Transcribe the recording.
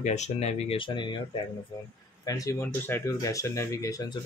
Gesture navigation in your Tecno phone. Friends, you want to set your gesture navigation. So